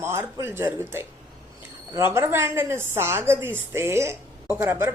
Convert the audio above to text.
మార్పులు జరుగుతాయి. రబ్బర్ బ్యాండ్ని సాగదీస్తే, ఒక రబ్బర్